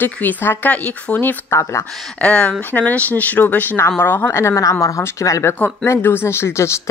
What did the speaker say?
Deux cuisses هكا يكفوني في الطابله. حنا ماناش نشرو باش نعمروهم، أنا ما نعمرهمش كيما على بالكم، ما ندوزنش الدجاج.